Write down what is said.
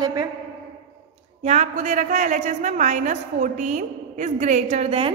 पे। यहाँ आपको दे रखा है LHS में -14 is greater than.